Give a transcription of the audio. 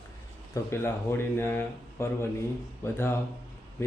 તો પેલા હોળીના પર્વની બધા.